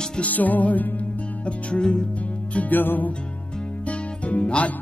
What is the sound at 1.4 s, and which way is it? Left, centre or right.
Music, left.